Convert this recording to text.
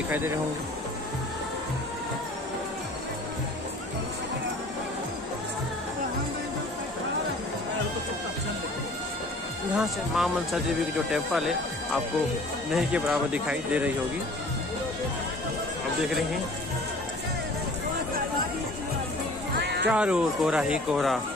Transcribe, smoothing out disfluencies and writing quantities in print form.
दिखाई दे रहे होंगे। यहाँ से माँ मनसा देवी की जो टेम्पल है आपको नहीं के बराबर दिखाई दे रही होगी। आप देख रहे हैं चारों ओर कोहरा ही कोहरा।